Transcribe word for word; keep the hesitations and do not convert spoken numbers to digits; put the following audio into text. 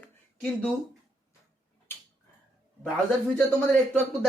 কিন্তু browser future তোমাদের একটু একটু।